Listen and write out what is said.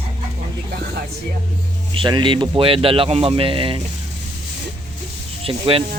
Kung di ka kasya. 1,000 po eh dala ko, ma'am eh. 50.